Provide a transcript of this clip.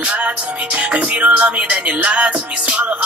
Lie to me. If you don't love me, then you lie to me. Swallow.